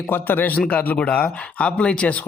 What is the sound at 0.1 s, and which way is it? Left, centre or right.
Speech, left.